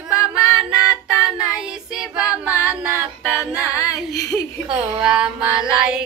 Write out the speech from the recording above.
मानता नहीं, शिव मानता नहीं, खोआ मलाई।